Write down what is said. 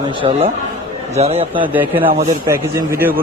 ইনশাআল্লাহ। যারাই আপনারা দেখেন আমাদের প্যাকেজিং ভিডিওগুলো।